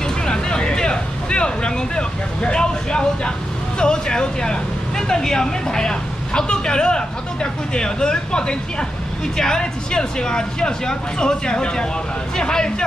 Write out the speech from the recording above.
少啦，这个这个有人讲这个夭寿好食，做好食好食啦。你转去也毋免刣啦，头倒食落啦，头倒食规块哦，落去半点钟，规只按呢一小就熟啊，一小就熟啊，做好食好食。这海这。